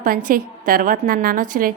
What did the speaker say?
పంచేయి, తర్వాత నన్ను అనొచ్చులే.